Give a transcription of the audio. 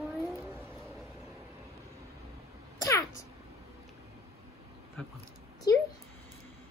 Cat. That one. Two.